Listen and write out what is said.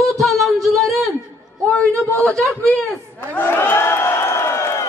Bu talancıların oyunu bozacak mıyız? Evet.